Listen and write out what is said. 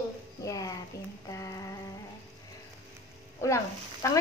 Ya, pintar. Ulang. Tangan.